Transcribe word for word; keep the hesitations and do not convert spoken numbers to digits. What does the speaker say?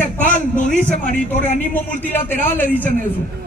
CEPAL, no dice Marito, organismos multilaterales dicen eso.